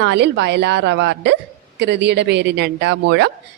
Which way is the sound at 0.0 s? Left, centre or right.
Right.